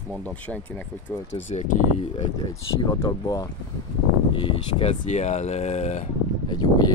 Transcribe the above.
Mondom senkinek, hogy költözzél ki egy sivatagba, és kezdj el egy új.